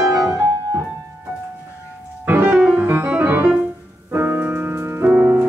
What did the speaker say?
(no speech)